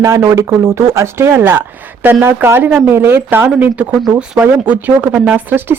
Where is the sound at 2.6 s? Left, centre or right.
Centre.